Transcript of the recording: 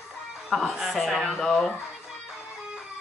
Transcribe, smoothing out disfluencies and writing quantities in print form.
Oh, Saerom though.